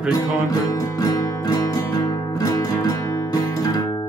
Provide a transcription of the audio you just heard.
Pecan.